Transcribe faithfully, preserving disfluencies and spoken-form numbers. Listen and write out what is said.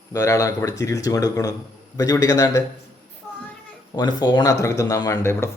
ഒരാളൊക്കെ ഇവിടെ ചിരിച്ചു കൊണ്ട് നിൽക്കണു. ഇപ്പൊ കുട്ടിക്ക് എന്താണ്ട്? ഓന് ഫോൺ അത്രക്ക് തിന്നാൻ വേണ്ട ഇവിടെ.